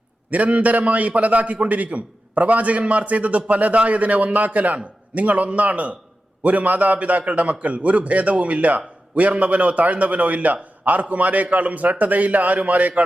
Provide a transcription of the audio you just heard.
നിരന്തരമായി പലതാക്കിക്കൊണ്ടിരിക്കും. പ്രവാചകന്മാർ ചെയ്തത് പലതായതിനെ ഒന്നാക്കലാണ്. നിങ്ങൾ ഒന്നാണ്, ഒരു മാതാപിതാക്കളുടെ മക്കൾ, ഒരു ഭേദവുമില്ല, ഉയർന്നവനോ താഴ്ന്നവനോ ഇല്ല, ആർക്കും ആരേക്കാളും ശ്രേഷ്ഠതയില്ല, ആരും ആരേക്കാളും.